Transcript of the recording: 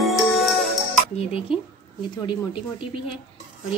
ये देखें, ये थोड़ी मोटी मोटी भी है और ये।